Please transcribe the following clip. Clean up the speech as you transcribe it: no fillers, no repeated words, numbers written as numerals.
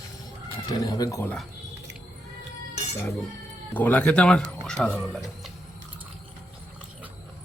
টেনে হবে গলা, দারুণ গলা খেতে আমার অসাধারণ লাগে।